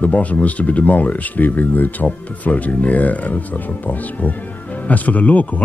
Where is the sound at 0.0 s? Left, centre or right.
Left.